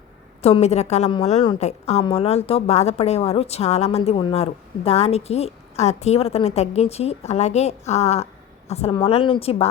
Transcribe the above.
9 రకాల మొలలు ఉంటాయి. ఆ మొలలతో బాధపడేవారు చాలామంది ఉన్నారు. దానికి ఆ తీవ్రతని తగ్గించి అలాగే అసలు మొలల నుంచి.